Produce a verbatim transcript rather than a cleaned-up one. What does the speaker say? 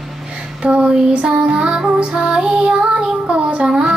더 이상 아무 사이 아닌 거잖아.